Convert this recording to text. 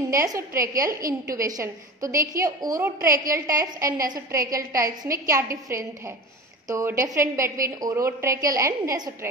Nasotracheal intubation. तो देखिए orotracheal types and nasotracheal types में क्या डिफरेंट है। तो different between orotracheal and nasotracheal.